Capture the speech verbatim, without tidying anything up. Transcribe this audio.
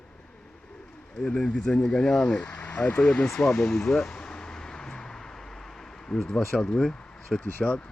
Jeden widzę nieganiany, ale to jeden słabo widzę. Już dwa siadły, trzeci siadł.